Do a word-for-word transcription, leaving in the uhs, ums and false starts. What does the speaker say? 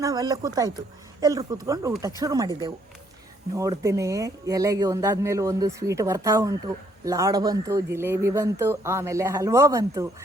ನಾವೆಲ್ಲ ಕೂತಾಯಿತು. ಎಲ್ಲರೂ ಕೂತ್ಕೊಂಡು ಊಟಕ್ಕೆ ಶುರು ಮಾಡಿದೆವು. ನೋಡ್ತೀನಿ, ಎಲೆಗೆ ಒಂದಾದ ಮೇಲೆ ಒಂದು ಸ್ವೀಟ್ ಬರ್ತಾ ಉಂಟು. ಲಾಡು ಬಂತು, ಜಿಲೇಬಿ ಬಂತು, ಆಮೇಲೆ ಹಲ್ವಾ ಬಂತು.